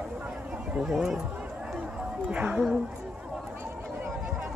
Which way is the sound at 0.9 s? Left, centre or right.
Centre.